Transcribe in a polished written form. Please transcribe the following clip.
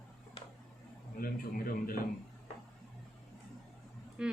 เริ่มชงไม่โดนมันจะเริ่ม